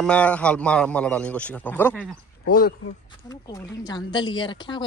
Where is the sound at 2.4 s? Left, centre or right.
Left.